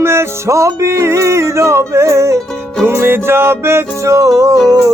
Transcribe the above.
সবই রবে, তুমি যাবে।